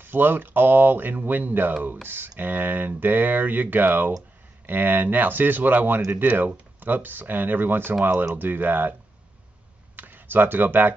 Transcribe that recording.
Float all in Windows. And there you go. And now, see, this is what I wanted to do. Oops, and every once in a while it'll do that. So I have to go back.